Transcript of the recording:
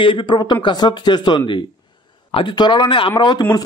AP ప్రభుత్వం కసరత్తు చేస్తోంది. అతి త్వరలోనే అమరావతి మున్సిపల్